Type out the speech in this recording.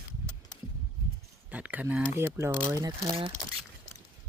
ตัดคะน้าเรียบร้อยนะคะ